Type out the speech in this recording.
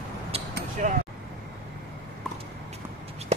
Good shot.